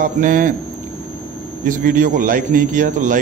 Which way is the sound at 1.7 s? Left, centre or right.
Right.